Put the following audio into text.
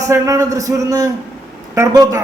ദാസേട്ടനാണ് തൃശ്ശൂരിൽ നിന്ന്. ടർബോ.